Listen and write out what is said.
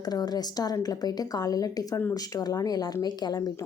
இருக்கிற ஒரு ரெஸ்டாரண்ட்டில் போயிட்டு காலையில் டிஃபன் முடிச்சுட்டு வரலான்னு எல்லாருமே கிளம்பிட்டோம்.